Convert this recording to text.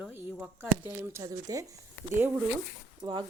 ఈ ఒక్క అధ్యాయం చదివితే దేవుడు.